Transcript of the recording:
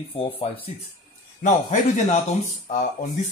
4, 5, 6. Now, hydrogen atoms are on this